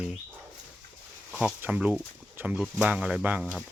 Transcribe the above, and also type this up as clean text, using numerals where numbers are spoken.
คอกชำรุดบ้างอะไรบ้างครับ